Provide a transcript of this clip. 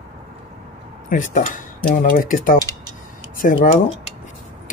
Ahí está. Ya una vez que está cerrado.